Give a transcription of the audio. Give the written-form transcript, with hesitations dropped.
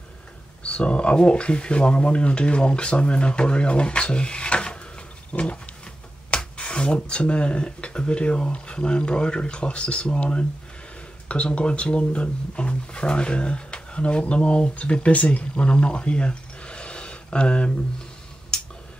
So I won't keep you long. I'm only going to do one because I'm in a hurry. I want to make a video for my embroidery class this morning because I'm going to London on Friday and I want them all to be busy when I'm not here.